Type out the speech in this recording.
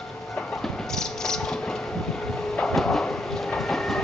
(no speech)